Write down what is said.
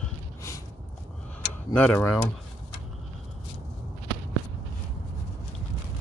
Nut around.